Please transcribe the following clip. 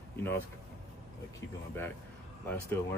You know, I keep going back. I still learn.